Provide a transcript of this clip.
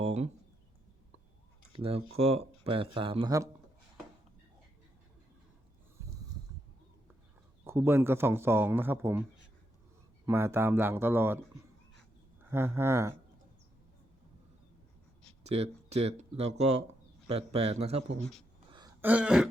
2แล้วก็83นะครับ คู่เบิ้ลก็22นะครับผม มาตามหลังตลอด55 77แล้วก็88นะครับผม